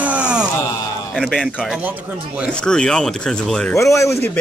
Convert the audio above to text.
And a banned card. I want the Crimson Blader. Screw you, I want the Crimson Blader. Why do I always get